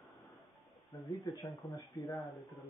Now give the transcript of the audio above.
La vite c'è anche una spirale, tra